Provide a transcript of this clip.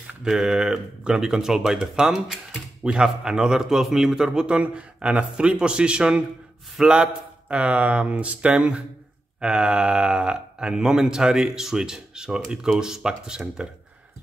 Gonna be controlled by the thumb. We have another 12 millimeter button and a 3-position flat stem and momentary switch, so it goes back to center.